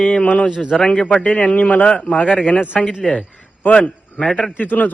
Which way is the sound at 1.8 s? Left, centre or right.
Left.